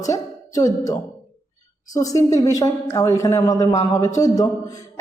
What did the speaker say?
হচ্ছে 14। So simple বিষয়, আবার এখানে আমাদের মান হবে 14।